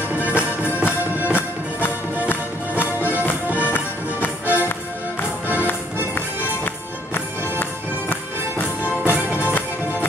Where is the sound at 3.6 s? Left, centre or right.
Left.